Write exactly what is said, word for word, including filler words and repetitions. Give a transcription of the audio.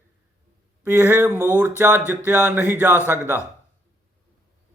وی ایہہ مورچہ جتیا نہیں جا سکدا۔